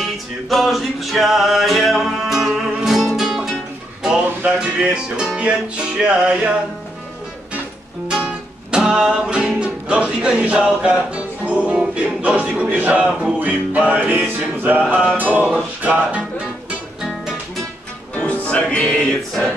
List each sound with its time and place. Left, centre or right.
0.0 s music: centre
4.5 s music: centre
8.1 s music: centre
18.1 s music: centre